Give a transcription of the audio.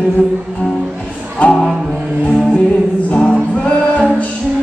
Our name is our virtue.